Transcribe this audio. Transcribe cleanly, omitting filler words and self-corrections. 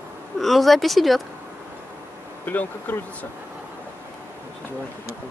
Ну, запись идет. Пленка крутится.